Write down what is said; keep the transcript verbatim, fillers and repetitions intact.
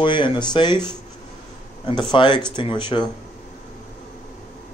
And a safe and a fire extinguisher.